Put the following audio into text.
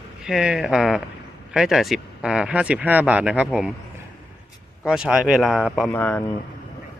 แค่ค่าใช้จ่าย10 55 บาทนะครับผม ก็ใช้เวลาประมาณ